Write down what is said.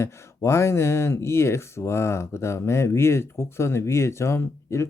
Y는 e의 x와 그 다음에 위에 곡선의 위에 점 1,